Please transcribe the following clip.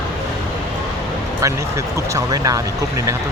อันนี้คือกลุ่มชาวเวียดนามอีกกลุ่มหนึ่งนะครับ